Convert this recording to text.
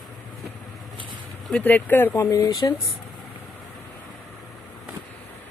With red colour combinations.